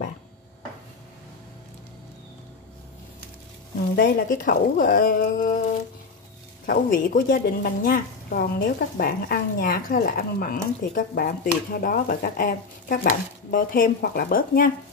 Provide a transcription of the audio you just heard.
Bạn. Đây là cái khẩu vị của gia đình mình nha. Còn nếu các bạn ăn nhạt hay là ăn mặn thì các bạn tùy theo đó và các bạn bơ thêm hoặc là bớt nha.